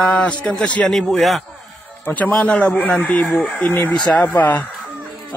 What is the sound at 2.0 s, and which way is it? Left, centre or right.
A man's voice, centre.